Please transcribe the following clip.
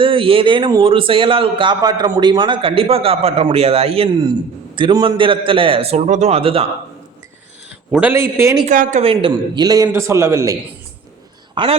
ஏதேனும் ஒரு செயலால் காப்பாற்ற முடியுமானா கண்டிப்பாக காப்பாற்ற முடியாது. ஐயன் திருமந்திரத்தில் சொல்றதும் அதுதான். உடலை பேணி காக்க வேண்டும், இல்லை என்று சொல்லவில்லை. ஆனால்